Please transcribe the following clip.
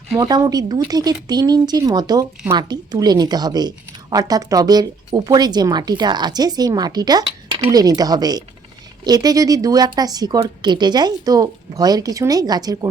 মোটামুটি 2 থেকে 3 ইঞ্চির মতো মাটি তুলে নিতে হবে। অর্থাৎ টবের উপরে যে মাটিটা আছে সেই মাটিটা তুলে নিতে হবে। এতে যদি দু একটা শিকড় কেটে যায় তো ভয়ের কিছু নেই, গাছের কোনো।